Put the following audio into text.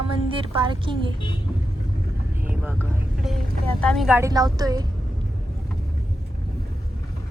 मंदिर पार्किंग आहे. हे बघा इकडे इकडे आता आम्ही गाडी लावतोय.